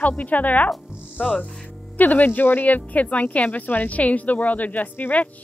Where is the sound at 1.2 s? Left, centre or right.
Centre.